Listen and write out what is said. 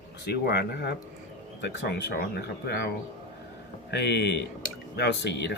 ซีอิ๊วหวานนะครับสัก2ช้อนนะครับ เพื่อเอา ให้ เอาสีนะ